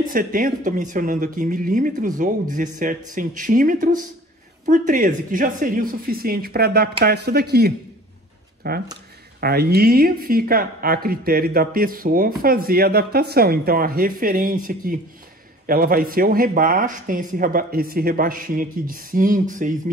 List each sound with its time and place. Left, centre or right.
0.1 s a woman's voice: right